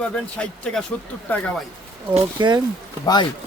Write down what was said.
পারবেন 60 টাকা, 70 টাকা ভাই। ওকে। ভাই।